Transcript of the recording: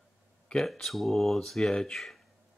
Get towards the edge.